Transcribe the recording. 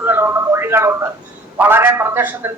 മൊഴികളുണ്ട്, വളരെ പ്രത്യക്ഷത്തിൽ.